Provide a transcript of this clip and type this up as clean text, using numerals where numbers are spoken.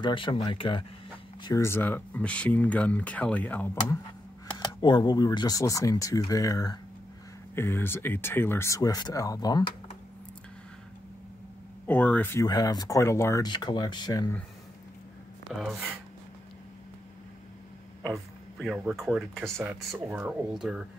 Production, like here's a Machine Gun Kelly album, or what we were just listening to there is a Taylor Swift album. Or if you have quite a large collection of recorded cassettes or older